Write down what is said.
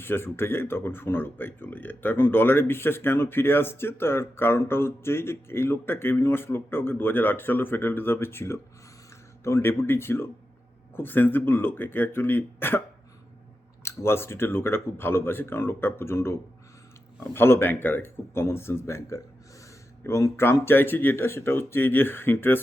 বিশ্বাস উঠে যায়, তখন সোনার উপায় চলে যায়। তো এখন ডলারে বিশ্বাস কেন ফিরে আসছে? তার কারণটা হচ্ছে এই যে এই লোকটা, কেভিন ওয়ার্শ লোকটা, ওকে 2008 সালে ফেডারেল রিজার্ভে ছিল, তখন ডেপুটি ছিল, খুব সেন্সিবল লোক। একে অ্যাকচুয়ালি ওয়াল স্ট্রিটের লোকেরা খুব ভালোবাসে, কারণ লোকটা প্রচণ্ড ভালো ব্যাংকার আর কি, খুব কমন সেন্স ব্যাংকার। এবং ট্রাম্প চাইছে যেটা, সেটা হচ্ছে এই যে ইন্টারেস্ট।